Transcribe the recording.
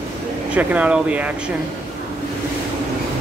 Checking out all the action.